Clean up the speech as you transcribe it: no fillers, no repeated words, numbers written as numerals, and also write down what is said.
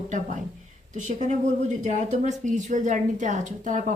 পাই। তো সেখানে বলবো যে যারা তোমরা স্পিরিচুয়াল জার্নিতে আছো তারা।